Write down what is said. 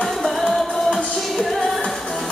幻が。